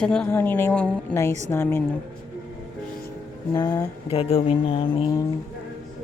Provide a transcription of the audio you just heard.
Ito na kanina yung nice namin, no? Na gagawin namin.